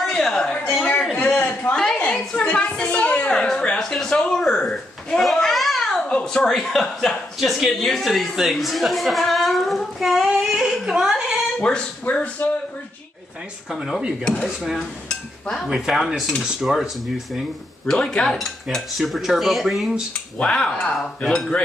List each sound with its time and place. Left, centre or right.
0.1 s a sound: centre
1.1 s a sound: left
2.7 s a woman's voice: centre
3.3 s speech: centre
6.0 s a woman's voice: centre
11.7 s a woman's voice: centre
13.7 s a woman's voice: centre
15.0 s speech: centre
15.7 s a woman's voice: centre
17.8 s speech: centre
18.9 s a woman's voice: centre
20.3 s speech: centre